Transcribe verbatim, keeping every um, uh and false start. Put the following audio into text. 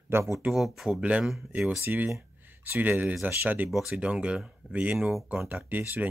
Donc pour tous vos problèmes et aussi sur les achats des box et dongles, veuillez nous contacter sur les